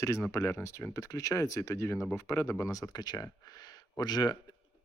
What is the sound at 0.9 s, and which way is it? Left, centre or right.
Speech, left.